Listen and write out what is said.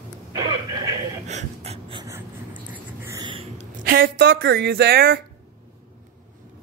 Hey, fucker, you there?